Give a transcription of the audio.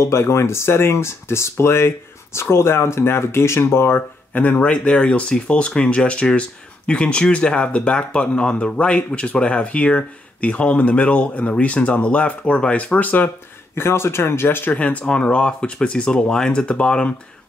By going to Settings, Display, scroll down to Navigation Bar, and then right there you'll see full screen gestures. You can choose to have the back button on the right, which is what I have here, the home in the middle, and the recents on the left, or vice versa. You can also turn gesture hints on or off, which puts these little lines at the bottom.